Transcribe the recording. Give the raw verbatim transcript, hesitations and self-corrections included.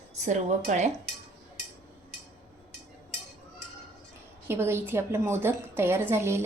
सर्व कळ्या. हे बघा, इथे आपला मोदक तयार झालेला.